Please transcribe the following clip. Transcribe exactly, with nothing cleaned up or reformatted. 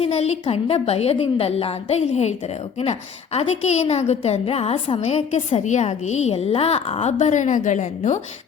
ನಲ್ಲಿ ಕಂಡ ಭಯದಿಂದಲ್ಲ ಅಂತ ಇಲ್ಲಿ ಹೇಳ್ತಾರೆ, ಓಕೆನಾ? ಅದಕ್ಕೆ ಏನಾಗುತ್ತೆ ಅಂದರೆ, ಆ ಸಮಯಕ್ಕೆ ಸರಿಯಾಗಿ ಎಲ್ಲ ಆಭರಣಗಳನ್ನು.